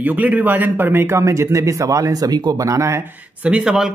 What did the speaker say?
Euclid विभाजन प्रमेयिका में जितने भी सवाल हैं सभी को बनाना है। सभी सवाल।